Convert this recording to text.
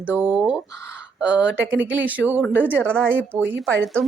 എന്തോ technical issue കൊണ്ട് ചെറുതായി പോയി, പഴുത്തും.